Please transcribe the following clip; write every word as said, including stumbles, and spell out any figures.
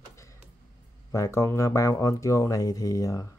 Và con bao Onkyo này thì.